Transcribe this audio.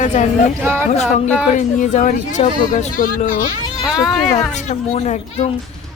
জানিয়ে আমার সঙ্গে করে নিয়ে যাওয়ার ইচ্ছাও প্রকাশ করলো। ছোট্ট বাচ্চা মন একদম।